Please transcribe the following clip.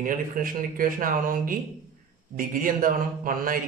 Linear differential equation ആവണമെങ്കിൽ degree എന്താവണം? 1 ആയിരിക്കണം.